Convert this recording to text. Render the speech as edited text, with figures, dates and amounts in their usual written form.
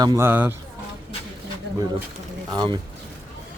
Selamlar. Buyurun. Amin.